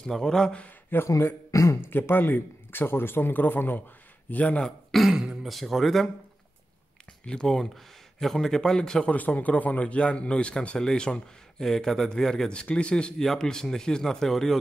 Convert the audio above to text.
Στην αγορά. Έχουν και πάλι ξεχωριστό μικρόφωνο για να, με συγχωρείτε. Λοιπόν, έχουν και πάλι ξεχωριστό μικρόφωνο για noise cancellation κατά τη διάρκεια της κλήσης. Η Apple συνεχίζει να θεωρεί